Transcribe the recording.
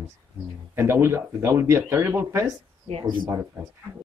And that will be a terrible pest for your butterflies.